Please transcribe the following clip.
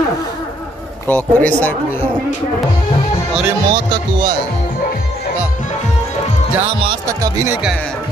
Crockery set भी है। और ये मौत का कुआं है, जहाँ हम आज तक कभी नहीं गए हैं।